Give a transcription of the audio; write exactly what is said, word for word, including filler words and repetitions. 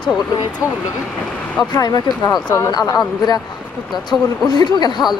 Tolv. Nej, tolv. Ja, Primark öppnar halv tolv, men alla andra öppnar tolv och nu är klockan halv.